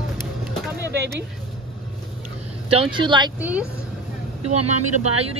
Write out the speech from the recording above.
Come here, baby. Don't you like these? You want mommy to buy you these?